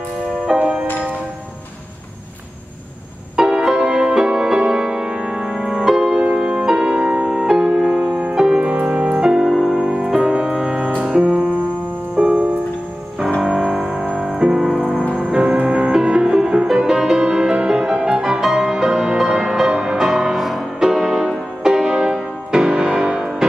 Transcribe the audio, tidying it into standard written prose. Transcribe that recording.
(no speech)